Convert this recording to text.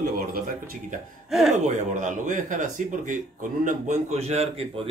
Lo bordo, parezco chiquita. No lo voy a bordar, lo voy a dejar así porque con un buen collar que podría.